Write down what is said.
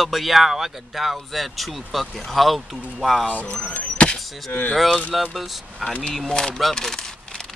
But y'all, I got dogs that chew a fucking hole through the wall. So hot. Since the girls love us, I need more rubbers.